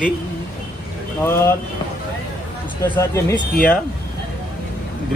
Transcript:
और उसके साथ ये मिक्स किया।